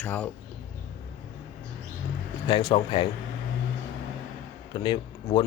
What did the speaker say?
เช้า แผงสองแผง ตัวนี้วน